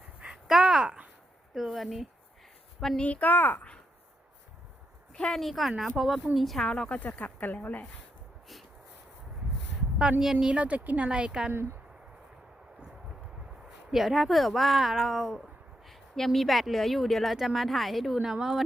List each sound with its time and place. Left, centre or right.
0.4 s a sound: centre
1.5 s a sound: centre
3.0 s speech: left
5.3 s a woman's voice: centre
6.7 s speech: centre; by 7.9 s left
10.0 s a woman's voice: centre
10.6 s speech: right
11.1 s a woman's voice: centre
13.9 s a woman's voice: centre
15.9 s a woman's voice: centre
18.2 s a woman's voice: centre